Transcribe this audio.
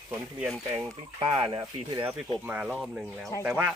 สวนทุเรียนแปลงพี่ป้าเนี่ยปีที่แล้วพี่กบมารอบหนึ่งแล้ว ใช่ค่ะ แต่ว่า